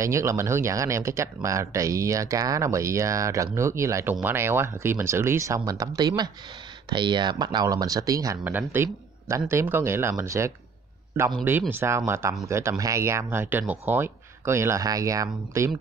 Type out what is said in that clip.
Nhất là mình hướng dẫn anh em cái cách mà trị cá nó bị rận nước với lại trùng mỏ neo á. Khi mình xử lý xong mình tắm tím á thì bắt đầu là mình sẽ tiến hành mình đánh tím. Đánh tím có nghĩa là mình sẽ đong điếm làm sao mà tầm cỡ tầm 2 gam thôi trên một khối, có nghĩa là 2 gam tím.